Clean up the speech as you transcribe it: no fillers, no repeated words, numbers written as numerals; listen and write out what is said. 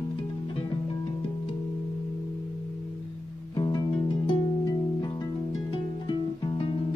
(no speech)